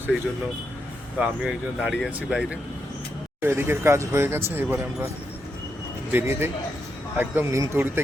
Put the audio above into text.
সেই জন্য তো আমিও এই জন্য দাঁড়িয়ে আছি বাইরে। তো এদিকের কাজ হয়ে গেছে, এবারে আমরা বেরিয়ে যাই। একদম নিমতৌড়িতে।